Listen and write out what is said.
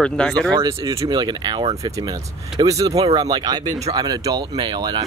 It was the hardest. It took me like an hour and 50 minutes. It was to the point where I'm like, I'm an adult male and I'm